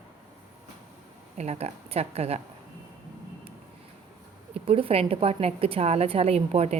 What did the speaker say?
ఇలాగా చక్కగా. ఇప్పుడు front part neck చాలా చాలా ఇంపార్టెంట్.